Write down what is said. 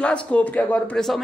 Lascou, porque agora o preço aumentou.